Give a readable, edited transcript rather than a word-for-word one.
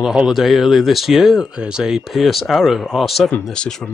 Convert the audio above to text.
On a holiday earlier this year is a Pierce Arrow R7. This is from